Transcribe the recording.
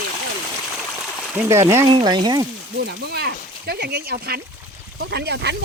แห้งแดดแห้งไหลแห้ง บุญอ่ะมึงว่าเจ้าอย่างยังเอาทัน ต้องทันเอาทัน